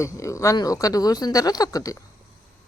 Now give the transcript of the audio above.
One ఒకటి కూర్చున్న తర్వాత ఒకటి.